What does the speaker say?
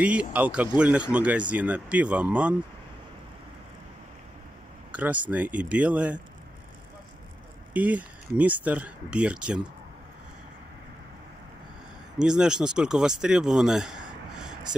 Три алкогольных магазина. Пивоман, красное и белое и мистер Биркин. Не знаю, насколько востребовано.